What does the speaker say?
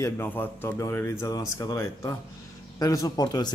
Abbiamo realizzato una scatoletta per il supporto del